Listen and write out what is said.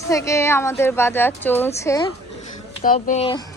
থেকে আমাদের বাজার চলছে, তবে।